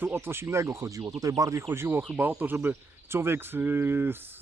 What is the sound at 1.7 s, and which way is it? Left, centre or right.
Speech, right.